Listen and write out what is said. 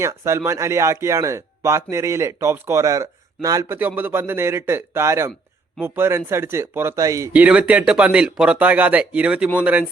സൽമാൻ അലി ആക്കിയാണ് പാക് നിരയിലെ top scorer. 49 പന്ത് നേരിട്ട് താരം 30 റൺസ് അടിച്ച് പുറത്തായി. 28 പന്തിൽ പുറത്താകാതെ 23 റൺസ്.